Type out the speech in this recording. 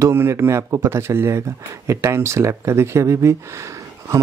2 minute में आपको पता चल जाएगा ये टाइम स्लैब का। देखिए अभी भी।